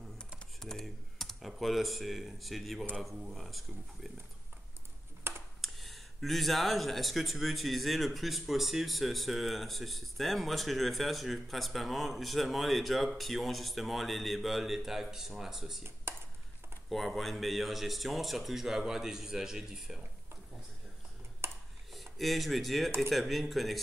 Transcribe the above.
Slave. Après, là, c'est libre à vous, hein, ce que vous pouvez mettre. L'usage, est-ce que tu veux utiliser le plus possible ce système? Moi, ce que je vais faire, c'est principalement seulement les jobs qui ont justement les labels, les tags qui sont associés, pour avoir une meilleure gestion. Surtout, je vais avoir des usagers différents. Et je vais dire établir une connexion.